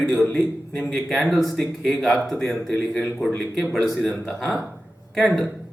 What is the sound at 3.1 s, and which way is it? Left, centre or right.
A man's voice, centre.